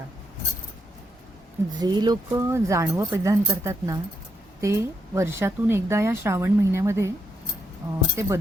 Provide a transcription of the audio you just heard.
जे लोक जानवं परिधान करतात ना, ते वर्षातून एकदा या श्रावण महिन्यामध्ये ते.